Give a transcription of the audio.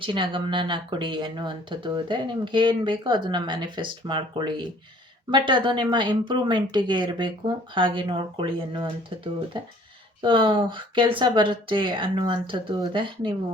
ಹೆಚ್ಚಿನ ಗಮನನ ಕೊಡಿ ಅನ್ನುವಂಥದ್ದು ಇದೆ. ನಿಮ್ಗೆ ಏನು ಬೇಕೋ ಅದನ್ನು ಮ್ಯಾನಿಫೆಸ್ಟ್ ಮಾಡ್ಕೊಳ್ಳಿ, ಬಟ್ ಅದು ನಿಮ್ಮ ಇಂಪ್ರೂವ್ಮೆಂಟಿಗೆ ಇರಬೇಕು, ಹಾಗೆ ನೋಡ್ಕೊಳ್ಳಿ ಅನ್ನುವಂಥದ್ದು ಇದೆ. ಸೊ ಕೆಲಸ ಬರುತ್ತೆ ಅನ್ನುವಂಥದ್ದು ಇದೆ. ನೀವು.